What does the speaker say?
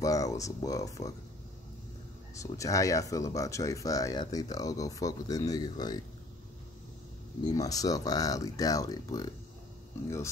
Was a motherfucker. So how y'all feel about Trey 5? Y'all think the O go fuck with that nigga? Like, me, myself, I highly doubt it, but you know.